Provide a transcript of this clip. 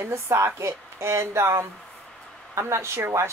In the socket, and I'm not sure why.